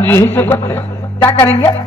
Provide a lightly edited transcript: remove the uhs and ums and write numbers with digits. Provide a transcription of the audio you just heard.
यही से करते हैं। क्या करेंगे?